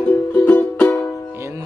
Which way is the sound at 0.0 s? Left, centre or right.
Centre.